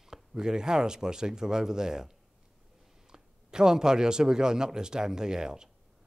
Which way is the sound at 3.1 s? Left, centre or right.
Centre.